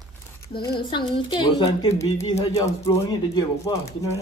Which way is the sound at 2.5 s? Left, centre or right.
Centre.